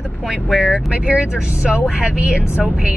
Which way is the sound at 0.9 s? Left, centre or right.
Right.